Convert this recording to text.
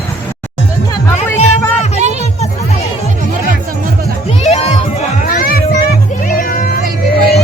बाबू, इकडे बघ. समोर बघ, समोर बघा.